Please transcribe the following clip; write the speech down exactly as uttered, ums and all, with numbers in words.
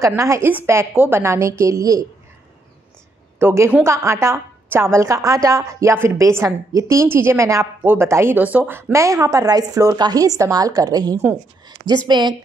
करना है इस पैक को बनाने के लिए। तो गेहूं का आटा, चावल का आटा या फिर बेसन, ये तीन चीज़ें मैंने आपको बताई दोस्तों। मैं यहाँ पर राइस फ्लोर का ही इस्तेमाल कर रही हूँ, जिसमें।